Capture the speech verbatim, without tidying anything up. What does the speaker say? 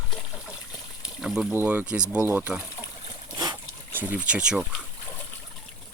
Аби було якесь болото чи рівчачок.